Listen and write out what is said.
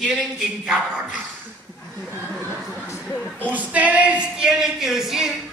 Tienen que encabronar. Ustedes tienen que decir.